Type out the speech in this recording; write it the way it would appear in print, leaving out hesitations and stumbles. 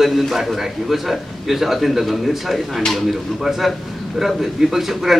जुन बाटो राखिएको छ यो चाहिँ अत्यन्त गम्भीर छ, यसमा हामी गम्भीर हुनुपर्छ। र विपक्षको कुरा।